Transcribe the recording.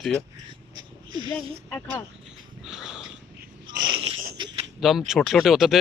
है। जब हम छोटे छोटे होते थे।